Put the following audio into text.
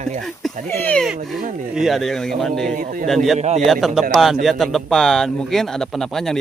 Ya. Tadi kan ada yang lagi mandi ya. Iya, ada yang lagi mandi. Dan dia terdepan, dia terdepan. Mungkin ada penampakan yang